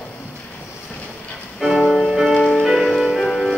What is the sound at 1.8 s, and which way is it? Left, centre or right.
Music, centre.